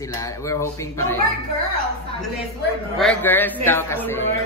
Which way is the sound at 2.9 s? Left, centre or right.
Centre.